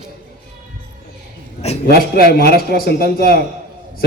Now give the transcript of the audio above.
राष्ट्र आहे. महाराष्ट्र संतांचा.